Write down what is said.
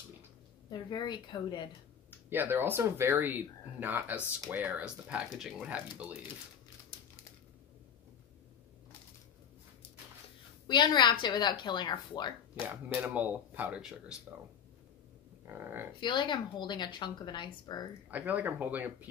They're very coated. Yeah, they're also very not as square as the packaging would have you believe. We unwrapped it without killing our floor. Yeah, minimal powdered sugar spill. All right. I feel like I'm holding a chunk of an iceberg. I feel like I'm holding a piece.